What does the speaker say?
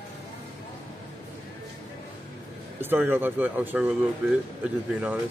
Starting off, I feel like I was struggling a little bit, just being honest.